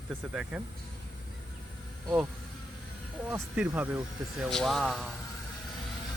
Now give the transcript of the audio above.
উঠতেছে দেখেন, ও অস্থির ভাবে উঠতেছে, ওয়াও।